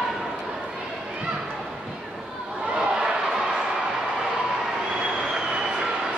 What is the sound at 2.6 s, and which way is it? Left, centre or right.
Crowd, centre.